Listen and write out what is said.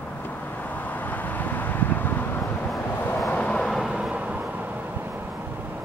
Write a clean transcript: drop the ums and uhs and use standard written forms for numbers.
(no speech)